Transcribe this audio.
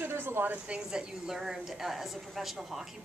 There's a lot of things that you learned as a professional hockey